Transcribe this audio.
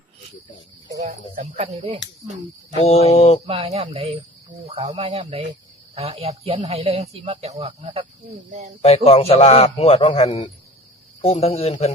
แต่ว่าสำคัญอยู่เด้ ปู่ มาย่ามใด ปู่ขาวมาย่ามใด ถ้าแอบเขียนให้เลยจังซี่มักจะออกนะครับ แม่น ไปกองสลากงวดว่างหัน ภูมิทั้งอื่นเพิ่น